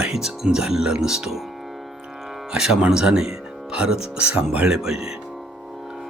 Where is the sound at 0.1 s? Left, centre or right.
Centre.